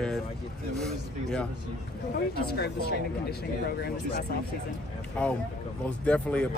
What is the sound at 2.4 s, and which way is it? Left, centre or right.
Speech, left.